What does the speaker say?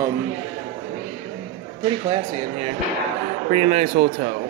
Pretty classy in here. Pretty nice hotel.